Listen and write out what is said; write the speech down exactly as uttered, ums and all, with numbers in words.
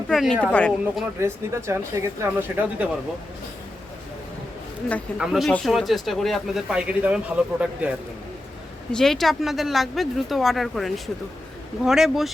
আপনারা নিতে পারেন। অন্য কোনো ড্রেস নিতে চান, সেক্ষেত্রে আমরা সেটাও দিতে পারবো। দেখেন, আমরা সবসময় চেষ্টা করি আপনাদের পাইকারি দামে ভালো প্রোডাক্ট দেওয়ার জন্য। যেইটা আপনাদের লাগবে দ্রুত অর্ডার করেন, শুধু ঘরে বসে।